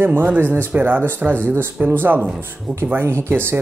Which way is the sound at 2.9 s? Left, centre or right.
Right.